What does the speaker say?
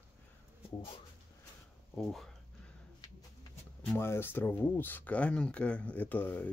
Ух, ух. Маэстро Вудс, Каменка. Это